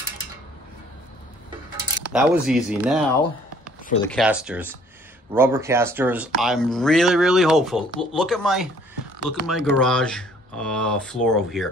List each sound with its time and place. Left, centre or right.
2.1 s speech: centre
3.8 s speech: centre
4.1 s speech: centre